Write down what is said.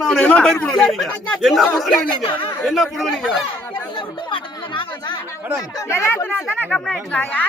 என்ன பயிர் பண்ணுவீங்க நீங்க? என்ன பண்ணுவீங்க நீங்க? என்ன பண்ணுவீங்க? தெரியாதனால தானே கம்முனு ஆயிட்டுங்க.